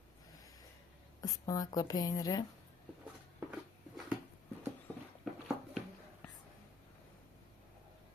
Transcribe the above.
Ispanakla peyniri.